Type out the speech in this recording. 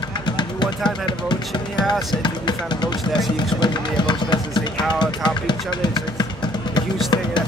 You one time had a roach in your house, and we found a roach nest. You explained to me a roach nest is they pile on top of each other. It's like a huge thing, and that's